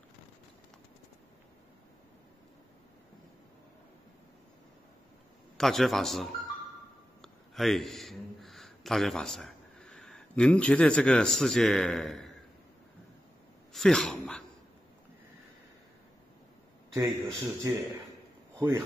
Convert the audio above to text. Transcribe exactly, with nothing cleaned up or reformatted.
大觉法师，哎，大觉法师，您觉得这个世界会好吗？这个世界会。